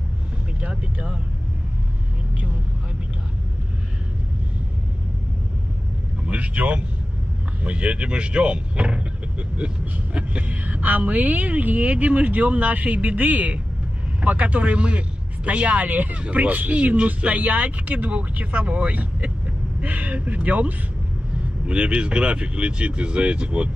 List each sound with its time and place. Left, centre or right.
0.6 s speech: right
6.2 s vehicle: right
7.6 s a man's voice: right
10.1 s a woman's voice: right